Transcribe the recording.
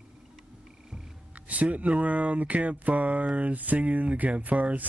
Sitting around the campfire and singing the campfire.